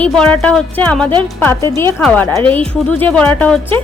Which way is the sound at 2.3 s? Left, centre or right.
Centre.